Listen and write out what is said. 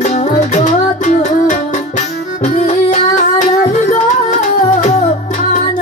গো।